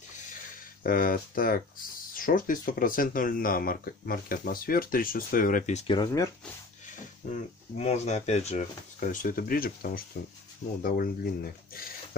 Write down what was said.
Так, шорты стопроцентного льна марки Атмосфер, 36 европейский размер. Можно опять же сказать, что это бриджи, потому что, ну, довольно длинные.